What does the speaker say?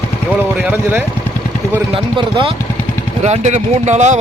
எவ்வளோ ஒரு இடைஞ்சல. இவர் நண்பர் தான் 2-3 நாளாக.